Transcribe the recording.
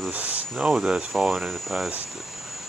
The snow that has fallen in the past.